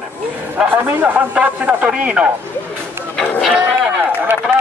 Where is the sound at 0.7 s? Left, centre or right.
Right.